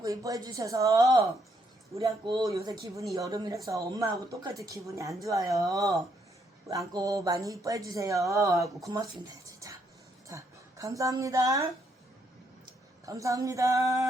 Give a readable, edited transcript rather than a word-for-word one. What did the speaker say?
이뻐해 주셔서 우리 안고 요새 기분이 여름이라서 엄마하고 똑같이 기분이 안 좋아요. 우리 안고 많이 이뻐해 주세요. 하고 고맙습니다. 진짜. 자, 감사합니다. 감사합니다.